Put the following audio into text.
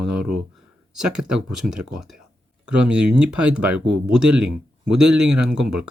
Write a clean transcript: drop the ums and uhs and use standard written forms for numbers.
언어로 시작했다고 보시면 될 것 같아요. 그럼 이제 unified 말고 모델링. 모델링이라는 건 뭘까요?